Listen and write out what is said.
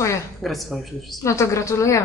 Grać swoje przede wszystkim. No to gratulujemy.